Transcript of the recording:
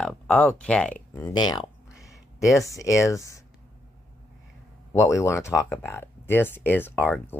Okay, now, this is what we want to talk about. This is our